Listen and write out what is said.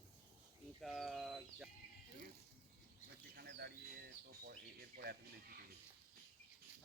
Inca, ঠিক আছে? এবার সেখানে দাঁড়িয়ে তো এরপর এতগুলো ইস্যু।